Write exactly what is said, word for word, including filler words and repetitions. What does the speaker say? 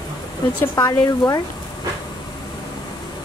হচ্ছে পাড়ের ওয়ার্ক।